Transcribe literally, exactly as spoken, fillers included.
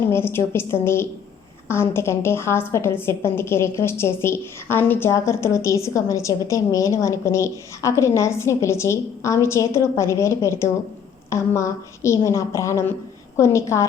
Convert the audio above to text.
మీద చూపిస్తుంది. అంతకంటే హాస్పిటల్ సిబ్బందికి రిక్వెస్ట్ చేసి అన్ని జాగ్రత్తలు తీసుకోమని చెబితే మేలు అనుకుని అక్కడి నర్సుని పిలిచి ఆమె చేతిలో పదివేలు పెడుతూ, అమ్మా, ఈమె నా ప్రాణం. కొన్ని కారణాలు.